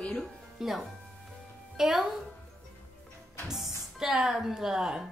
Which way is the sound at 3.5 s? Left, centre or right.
Centre.